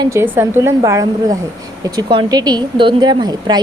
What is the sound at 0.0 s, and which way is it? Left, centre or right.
A woman's voice, centre.